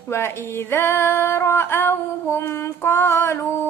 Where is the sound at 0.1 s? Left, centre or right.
Left.